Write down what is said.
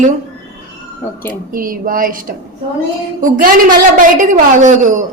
Okay. ఇవి బాగా ఇష్టం. ఉగ్గాని మళ్ళీ బయటది బాగోదు.